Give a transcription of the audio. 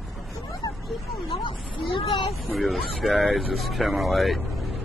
Can other people not see this? Look at the sky is just kind of like